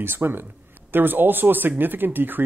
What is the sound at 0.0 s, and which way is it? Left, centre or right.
Speech, right.